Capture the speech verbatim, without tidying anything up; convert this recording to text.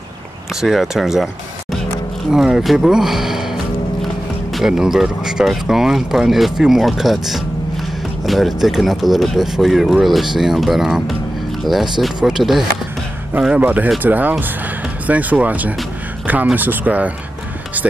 See how it turns out. All right, people. Got them vertical stripes going. Probably need a few more cuts. I let it thicken up a little bit for you to really see them. But um, that's it for today. All right, I'm about to head to the house. Thanks for watching. Comment, subscribe. Stay.